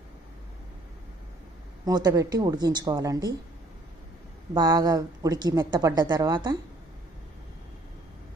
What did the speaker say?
మూత పెట్టి ఉడికించుకోవాలండి. బాగా ఉడికి మెత్తపడ్డ తర్వాత.